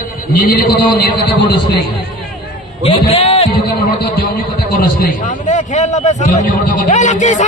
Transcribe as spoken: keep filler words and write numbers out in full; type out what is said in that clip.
ᱧᱮᱧᱮᱞ ᱠᱚᱫᱚ ᱧᱮᱞ ᱠᱟᱛᱮ ᱵᱚᱱ ᱨᱟᱹᱥᱠᱟᱹᱭᱟ᱾ ᱠᱤᱪᱷᱩ ᱜᱟᱱ ᱦᱚᱲ ᱫᱚ ᱡᱚᱢ ᱧᱩ ᱠᱟᱛᱮ ᱠᱚ ᱨᱟᱹᱥᱠᱟᱹᱭᱟ᱾ ᱡᱚᱢ ᱧᱩ ᱦᱚᱲ ᱫᱚ।